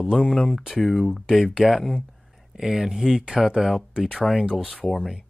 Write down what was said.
aluminum to Dave Gatton, and he cut out the triangles for me.